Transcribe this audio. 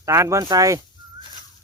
ตาลบอนไซ